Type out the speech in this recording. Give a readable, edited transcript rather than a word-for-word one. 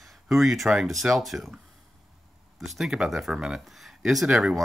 Who are you trying to sell to? Just think about that for a minute. Is it everyone?